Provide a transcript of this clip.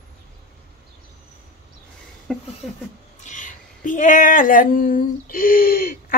Perlen.